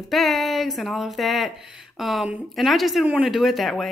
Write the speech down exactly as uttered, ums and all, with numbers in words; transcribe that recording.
Bags and all of that. Um, and I just didn't want to do it that way.